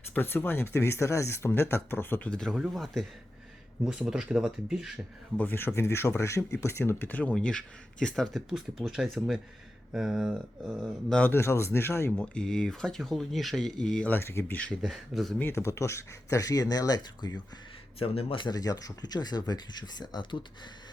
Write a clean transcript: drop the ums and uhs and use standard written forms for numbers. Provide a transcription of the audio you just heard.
Спрацюванням, тим гістерезисом не так просто тут відрегулювати. Мусимо трошки давати більше, бо щоб він війшов в режим і постійно підтримував, ніж ті старти-пуски. Получається, ми на 1 градус знижаємо, і в хаті холодніше, і електрики більше йде. Розумієте? Бо то ж це ж є не електрикою. Це вони масляний радіатор, що включився, виключився. А тут.